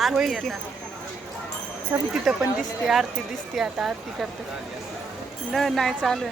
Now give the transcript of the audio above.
होईल की. सब तिथं पण दिसते आरती, दिसते आता आरती करते. नाही, चालू आहे.